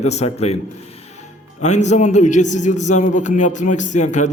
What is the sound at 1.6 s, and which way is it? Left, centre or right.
A man's voice, left.